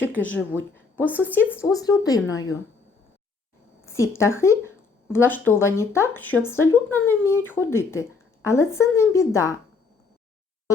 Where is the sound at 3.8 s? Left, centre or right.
Centre.